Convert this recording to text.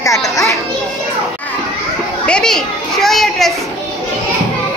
காட்டுறோம். Baby, show your dress.